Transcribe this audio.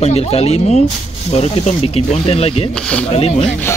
Panggil Kalimo, baru kita bikin konten lagi ya, sama Kalimo ya.